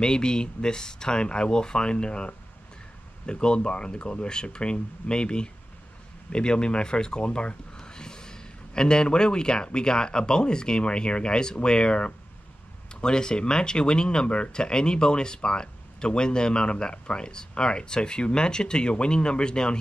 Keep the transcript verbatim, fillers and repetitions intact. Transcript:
Maybe this time I will find uh, the gold bar on the Gold Rush Supreme. Maybe. Maybe it'll be my first gold bar. And then what do we got? We got a bonus game right here, guys, where, what is it? Match a winning number to any bonus spot to win the amount of that prize. All right, so if you match it to your winning numbers down